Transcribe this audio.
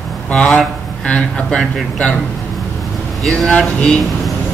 For an appointed term. Is not he?